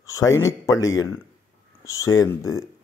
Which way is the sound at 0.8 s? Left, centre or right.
Left.